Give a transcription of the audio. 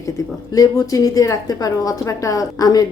দিব। লেবু চিনি দিয়ে রাখতে পারো, অথবা একটা আমের।